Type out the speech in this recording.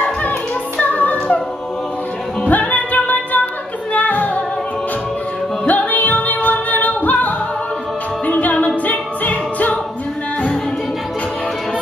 Burning through my darkest night. You're the only one that I want. Think I'm addicted to your light.